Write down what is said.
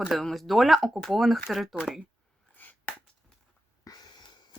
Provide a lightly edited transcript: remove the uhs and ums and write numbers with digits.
Подивимось. Доля окупованих територій.